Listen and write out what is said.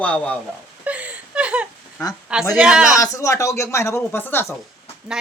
वा वा वा. हा? म्हणजे असू द्या. ह्यांना असंच वाटावं की एक महिनाभर उपासच असावं. नाही.